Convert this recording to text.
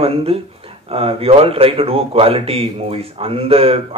வந்து we all try to do quality movies. அந்த